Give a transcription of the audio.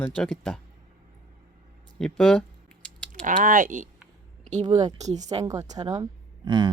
저기 있다. 이브? 아, 이브가 기 센 것처럼? 응.